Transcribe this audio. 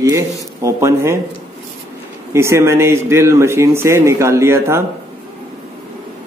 ये ओपन है। इसे मैंने इस ड्रिल मशीन से निकाल लिया था।